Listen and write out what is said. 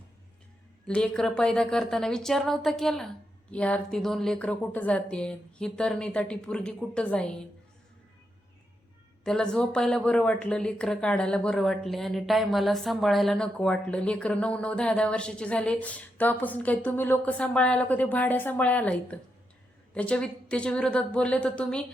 लेकरं पैदा करताना विचार नव्हता केला यार, ती दोन लेकरं कुठं जाते, ही तरणी ताटी पुरगी कुठं जाईन. त्याला झोपायला बरं वाटलं, लेकरं काढायला बरं वाटले आणि टायमाला सांभाळायला नको वाटलं. लेकरं 9-9, 10-10 वर्षाचे झाले तेव्हापासून काही तुम्ही लोक सांभाळायला, कधी भाड्या सांभाळायला इथं? त्याच्या विरोधात बोलले तर तुम्ही.